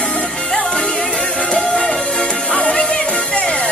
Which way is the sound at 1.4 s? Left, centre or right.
Left.